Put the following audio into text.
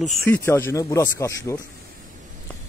Su ihtiyacını burası karşılıyor.